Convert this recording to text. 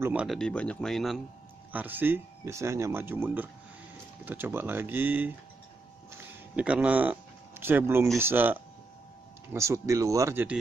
Belum ada di banyak mainan RC, biasanya hanya maju mundur. Kita coba lagi. Ini karena saya belum bisa ngesut di luar, jadi